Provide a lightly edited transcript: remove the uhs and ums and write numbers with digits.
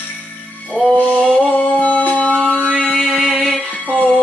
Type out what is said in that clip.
โอ้ยโอ้